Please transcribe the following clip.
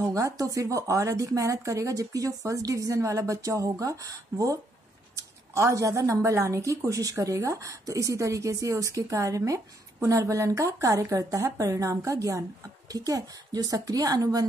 होगा तो फिर वो और अधिक मेहनत करेगा, जबकि जो फर्स्ट डिवीजन वाला बच्चा होगा वो और ज्यादा नंबर लाने की कोशिश करेगा। तो इसी तरीके से उसके कार्य में पुनर्बलन का कार्य करता है परिणाम का ज्ञान। ठीक है, जो सक्रिय अनुबंध।